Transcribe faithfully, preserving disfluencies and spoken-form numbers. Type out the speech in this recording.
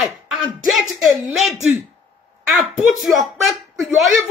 And date a lady and put your your evil.